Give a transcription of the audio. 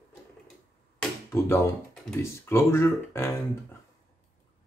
Put down this closure and